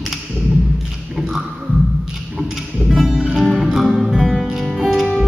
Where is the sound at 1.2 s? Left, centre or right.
Centre.